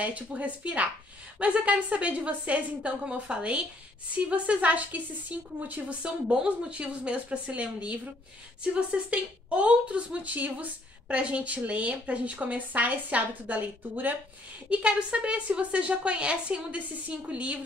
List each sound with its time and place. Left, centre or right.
0.0 s speech: right
6.0 s speech: right
14.7 s speech: right